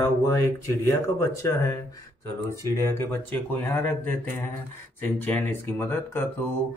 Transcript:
हुआ एक चिड़िया का बच्चा है। चलो इस चिड़िया के बच्चे को यहाँ रख देते हैं। सिंचैन इसकी मदद कर दो।